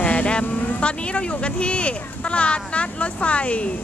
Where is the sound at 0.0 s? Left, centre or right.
Left.